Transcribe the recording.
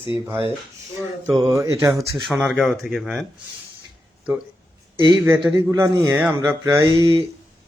ভাইয়ের। তো এটা হচ্ছে সোনারগাঁও থেকে ভাইয়ের। তো এই ব্যাটারিগুলো নিয়ে আমরা প্রায়